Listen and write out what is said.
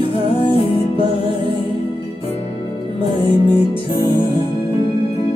หายไป ไม่มีเธอ